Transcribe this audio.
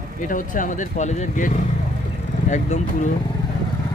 এটা হচ্ছে আমাদের কলেজের গেট, একদম পুরো।